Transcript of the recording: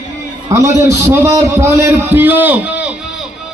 আমাদের সবার প্রাণের প্রিয়।